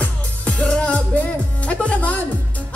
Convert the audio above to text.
Grabe! Ito naman!